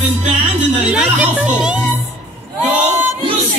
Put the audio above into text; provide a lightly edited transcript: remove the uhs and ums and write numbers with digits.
Banned in the Rivera household. Go music.